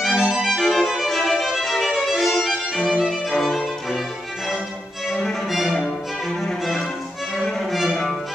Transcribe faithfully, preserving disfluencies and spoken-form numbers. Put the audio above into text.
(no speech)